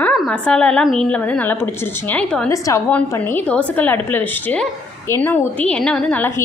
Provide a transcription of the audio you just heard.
மசாலாலாம் மீனில் வந்து நல்லா பிடிச்சிருச்சுங்க. இப்போ வந்து ஸ்டவ் ஆன் பண்ணி தோசைக்கல் அடுப்பில் வச்சுட்டு எண்ணெய் ஊற்றி எண்ணெய் வந்து நல்லா